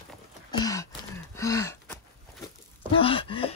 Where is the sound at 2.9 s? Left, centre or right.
Centre.